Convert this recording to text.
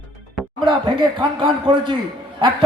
আমরা ভেঙে খান খান করেছি। একটা।